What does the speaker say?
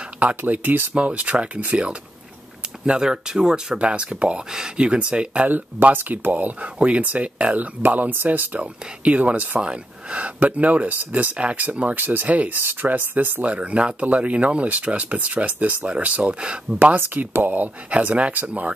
Atletismo is track and field. Now there are two words for basketball. You can say el básquetbol or you can say el baloncesto. Either one is fine. But notice this accent mark says, hey, stress this letter, not the letter you normally stress, but stress this letter. So basketball has an accent mark.